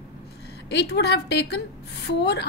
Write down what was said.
It would have taken 4